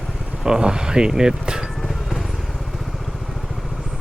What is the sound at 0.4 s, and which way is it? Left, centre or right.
Speech, right.